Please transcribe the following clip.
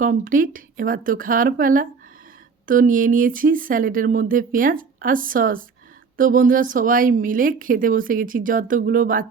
Complete. এবার তো খাওয়ার পালা। তো নিয়ে নিয়েছি স্যালাডের মধ্যে পেঁয়াজ আর সস। তো বন্ধুরা সবাই মিলে খেতে বসে গেছি, যতগুলো বাচ্চা।